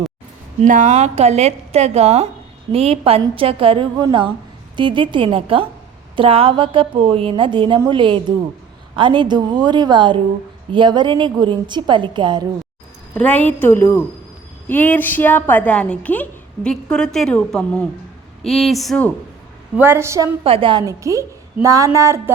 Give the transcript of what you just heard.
నా కలెత్తగా నీ పంచకరుగున తిది తినక త్రావకపోయిన దినము లేదు అని దువ్వూరి వారు ఎవరిని గురించి పలికారు? రైతులు. ఈర్ష్య పదానికి వికృతి రూపము ఈసు. వర్షం పదానికి నానార్థ.